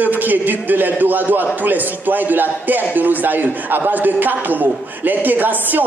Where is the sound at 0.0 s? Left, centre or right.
Right.